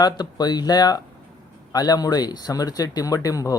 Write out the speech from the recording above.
पहिल्या आल्यामुळे समीरचे टिंबटिंब.